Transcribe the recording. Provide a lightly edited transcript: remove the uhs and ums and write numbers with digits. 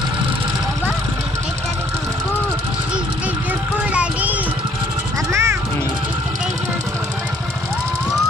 Mama, kita kuku. Kita kuku lagi. Mama, kita kuku.